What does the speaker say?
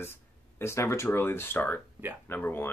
It's never too early to start. Yeah. Number one.